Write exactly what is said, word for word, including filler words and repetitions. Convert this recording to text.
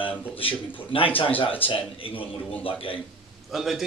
Um, but they should have been put nine times out of ten. England would have won that game. And they did.